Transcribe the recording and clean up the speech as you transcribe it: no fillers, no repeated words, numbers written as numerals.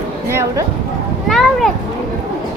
नाही आवडत? नाही आवडत.